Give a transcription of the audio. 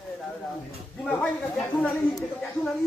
ဒီမှာ ယကပျးဆိနၤလံ ယကပျးဆိနၤလံ။